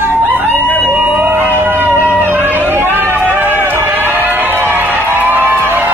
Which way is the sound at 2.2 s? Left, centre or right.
Right.